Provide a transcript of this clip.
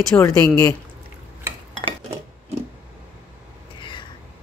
छोड़ देंगे।